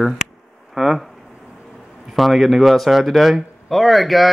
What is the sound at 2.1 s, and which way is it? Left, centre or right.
Speech, centre.